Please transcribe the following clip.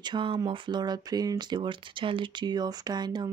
Charm of floral prints, the versatility of denim.